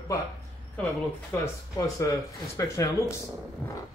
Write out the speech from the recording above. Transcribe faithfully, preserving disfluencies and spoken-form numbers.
But come have a look, close, closer inspection how it looks.